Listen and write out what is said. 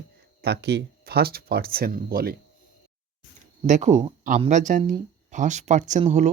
তাকে first person বলে। দেখো, আমরা জানি ফার্স্ট পারসন হলো।